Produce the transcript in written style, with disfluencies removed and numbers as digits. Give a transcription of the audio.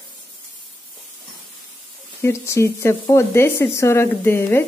Гірчиця по 10,49.